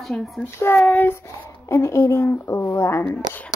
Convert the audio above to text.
Watching some shows and eating lunch.